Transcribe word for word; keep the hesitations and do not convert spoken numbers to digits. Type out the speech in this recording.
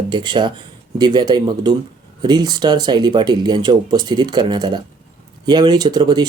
अध्यक्षा दिव्याताई Magdum, reel star Sayali Patil यांच्या उपस्थितीत करण्यात आला. यावेळी छत्रपती.